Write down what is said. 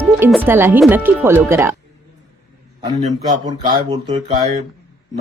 इन्स्टालाही नक्की फॉलो करा. आणि नेमकं आपण काय बोलतोय, काय.